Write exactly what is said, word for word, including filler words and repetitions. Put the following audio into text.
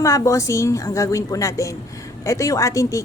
Mga bossing, ang gagawin po natin, ito yung ating ticket.